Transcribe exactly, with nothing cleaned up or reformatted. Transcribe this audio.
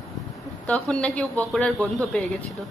তখন নাকি ও পকোড়ার গন্ধ পেয়ে গেছিল।